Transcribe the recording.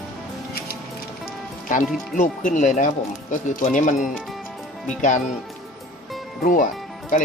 ตามที่รูปขึ้นเลยนะครับผมก็คือตัวนี้มัน มีการ รั่วก็เลย